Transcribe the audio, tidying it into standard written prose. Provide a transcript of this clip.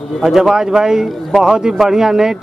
और जवाज भाई बहुत ही बढ़िया नई।